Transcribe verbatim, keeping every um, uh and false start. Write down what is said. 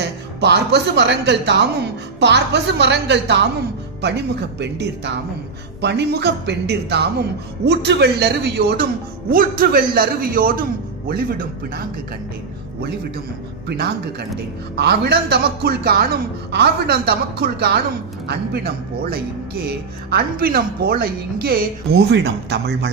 பார்ப்பசு மரங்கள் தாமும் பார்ப்பசு மரங்கள் தாமும் பனிமுகப் பெண்டிர் தாமும் பனிமுகப் பெண்டிர் தாமும் ஊற்று வெள்ளருவியோடும் ஊற்று வெள்ளருவியோடும் ஒளிவிடும் பிணாங்கு கண்டேன் ஒளிவிடும் பிணாங்கு கண்டேன். ஆவினம் தமக்குள் காணும் ஆவினம் தமக்குள் காணும் அன்பினம் போல இங்கே அன்பினம் போல இங்கே மூவினம் தமிழ்.